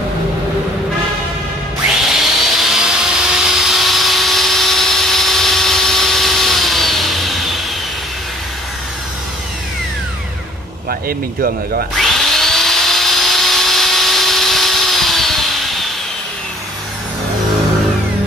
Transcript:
Lại êm bình thường rồi các bạn.